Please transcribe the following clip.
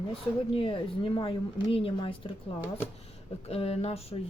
Сьогодні знімаю міні-майстер-клас нашої.